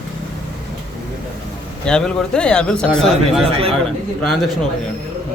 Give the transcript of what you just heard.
50,000 కొడితే 50,000 success. Transaction open చేయండి.